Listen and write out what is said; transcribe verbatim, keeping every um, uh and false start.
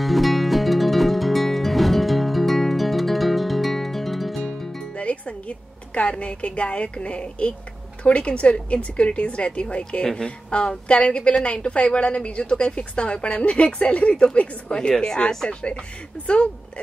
દરેક સંગીતકારને કે ગાયકને એક થોડીક ઇન્સિક્યોરિટીઝ રહેતી હોય કે કારણ કે પેલા nine two five વાળાને બીજું તો કંઈ ફિક્સ ના હોય, પણ એમને એક સેલરી તો ફિક્સ હોય કે આ થશે. સો.